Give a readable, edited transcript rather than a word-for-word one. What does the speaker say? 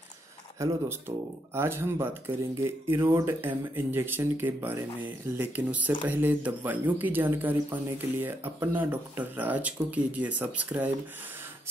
Hello दोस्तों, आज हम बात करेंगे इरोड एम इंजेक्शन के बारे में, लेकिन उससे पहले दवाइयों की जानकारी पाने के लिए अपना डॉक्टर राज को कीजिए सब्सक्राइब।